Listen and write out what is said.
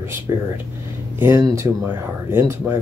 Spirit into my heart, into my